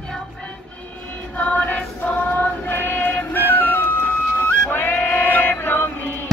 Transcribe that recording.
Ofendido, respóndeme, pueblo mío.